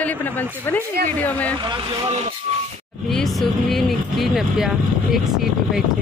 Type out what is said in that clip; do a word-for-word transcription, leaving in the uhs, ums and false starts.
चलिए अपना बन से बने वीडियो में। अभी सुभी, निक्की, नव्या एक सीट में बैठे।